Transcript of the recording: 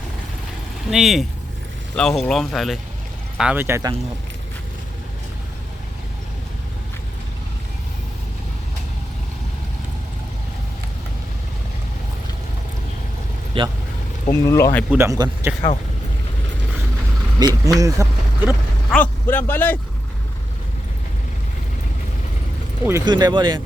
นี่ เราหกล้อมาใส่เลย ป๋าไปจ่ายตังค์ครับ เดี๋ยว ผมนุนรอให้ปูดำก่อน จะเข้า เบรกมือครับ กรึบ เอา ปูดำไปเลย โอ้ จะขึ้นได้บ่เนี่ย